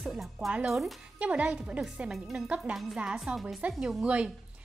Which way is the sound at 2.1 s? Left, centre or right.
Centre.